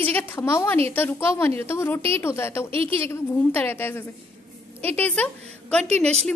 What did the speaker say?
जगह थमा हुआ नहीं रहता, रुका हुआ नहीं रहता, वो रोटेट होता रहता है, वो एक ही जगह पे घूमता रहता है ऐसे। It is a continuously।